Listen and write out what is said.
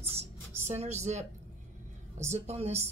Center zip, a zip on this